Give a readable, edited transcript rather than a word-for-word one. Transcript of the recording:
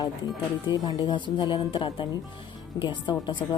तर इथे भांडे घासून झाल्यानंतर आता मी गॅसचा ओटा सगळा.